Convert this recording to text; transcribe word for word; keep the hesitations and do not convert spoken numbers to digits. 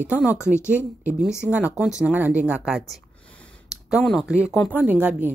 Ntango na clique, ebimisi nga na compte na nga na ndenge akati. Ntango na clique, comprendre nga bien.